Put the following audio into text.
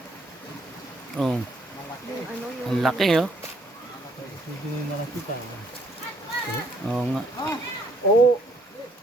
Oh. Yung ano, yung Ang laki oh. Medyo may malaki pa. Oo nga. Oo.